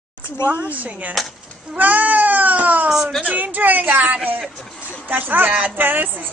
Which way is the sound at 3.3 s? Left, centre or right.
Right.